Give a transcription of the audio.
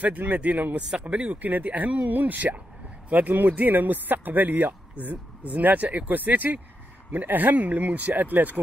في هذه المدينة المستقبلية، وكاين هذه اهم منشاه في هذه المدينة المستقبلية زناتة ايكو سيتي، من اهم المنشآت اللي تكون.